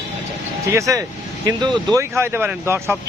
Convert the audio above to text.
আচ্ছা। ঠিক আছে, কিন্তু দই খাওয়াইতে পারেন। সপ্তাহে।